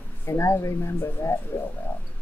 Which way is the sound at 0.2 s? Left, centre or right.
Left.